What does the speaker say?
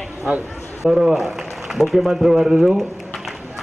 గౌరవ ముఖ్యమంత్రి వర్యులు.